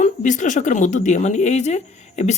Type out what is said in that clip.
বিশ্লেষকের মধ্য দিয়ে, মানে এই যে।